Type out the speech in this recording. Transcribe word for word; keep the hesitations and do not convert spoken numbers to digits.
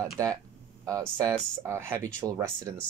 That uh, says uh, habitual residence.